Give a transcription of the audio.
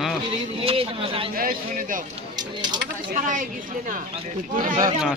না।